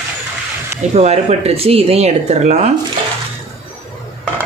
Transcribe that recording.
இப்போ வறுபட்டுருச்சு, இதையும் எடுத்துடலாம்.